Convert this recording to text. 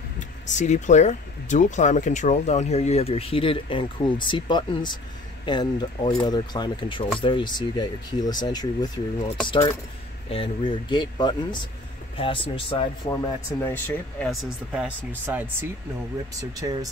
CD player, dual climate control. Down here you have your heated and cooled seat buttons and all your other climate controls there. You see you got your keyless entry with your remote start and rear gate buttons. Passenger side floor mat's in nice shape, as is the passenger side seat. No rips or tears.